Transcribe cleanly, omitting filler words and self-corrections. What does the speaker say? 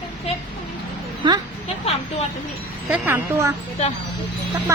เซ็ต ฮะ เซ็ตสามตัวจ้ะพี่ เซ็ตสามตัว จ้ะ สักบา